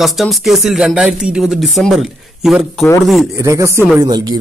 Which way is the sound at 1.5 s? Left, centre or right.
Centre.